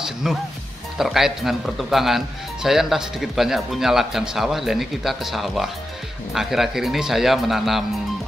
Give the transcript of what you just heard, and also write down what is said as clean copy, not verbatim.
Jenuh terkait dengan pertukangan, saya entah sedikit banyak punya ladang sawah, dan ini kita ke sawah. Akhir-akhir ini saya menanam.